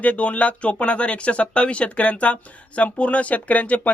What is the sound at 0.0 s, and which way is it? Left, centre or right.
Speech, left.